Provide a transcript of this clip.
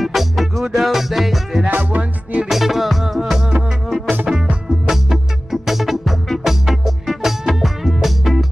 The good old days that I once knew before.